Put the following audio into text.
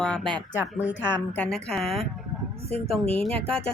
แบบจับมือทำกันนะคะ ซึ่งตรงนี้เนี่ยก็จะ